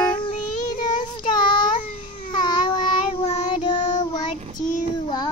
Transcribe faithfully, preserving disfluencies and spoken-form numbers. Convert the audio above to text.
Little star, how I wonder what you are.